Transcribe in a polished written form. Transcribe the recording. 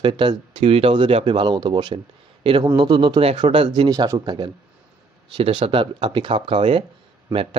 থিওরিটাও যদি আপনি ভালো মতো বসেন, এরকম নতুন নতুন 100টা জিনিস আসুক না কেন, সেটার সাথে আপনি খাপ খাওয়িয়ে ম্যাথটা।